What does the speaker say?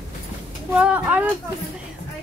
Well, I would.